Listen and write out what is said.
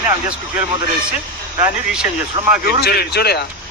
ఆమె చేసుకుని పేరు ముద్ర వేసి దాన్ని రిజిస్ట్రేషన్ చేసుకున్నాం. మాకు ఎవరు చూడు.